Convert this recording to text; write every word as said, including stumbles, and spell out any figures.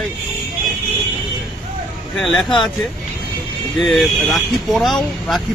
এখানে লেখা আছে যে রাখি পরাও রাখি।